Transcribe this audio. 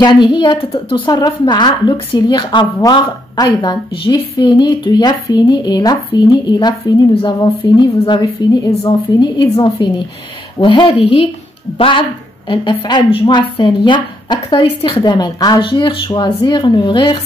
يعني هي تصرف مع l'auxiliaire avoir أيضا. J'ai fini, tu as fini, elle a fini, il a fini, nous avons fini, vous avez fini, ils ont fini, ils ont fini. وهذه بعض الأفعال المجموعة الثانية أكثر استخداما: agir, choisir, nourrir.